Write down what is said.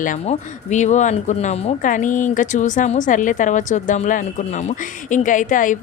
వెళ్ళాము. వివో అనుకున్నాము, కానీ ఇంకా చూసాము, సర్లే తర్వాత చూద్దాంలే అనుకున్నాము. ఇంకైతే.